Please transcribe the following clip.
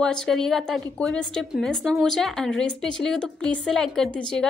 Watch करिएगा ताकि कोई भी स्टेप मिस ना हो जाए। एंड रेसिपी अच्छी लगे तो प्लीज़ से लाइक कर दीजिएगा।